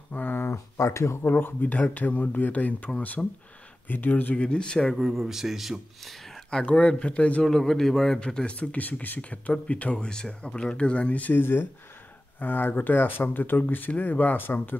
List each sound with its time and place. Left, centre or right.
0.1 s a sound: left
0.5 s speech: left
1.2 s speech: left
3.2 s speech: centre
3.8 s speech: left
4.4 s speech: left
4.9 s speech: centre
6.5 s speech: left
7.4 s speech: centre
8.5 s speech: left
10.0 s speech: centre
11.3 s speech: left